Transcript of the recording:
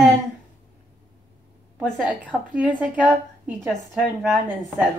Then, was it a couple of years ago? You just turned round and said,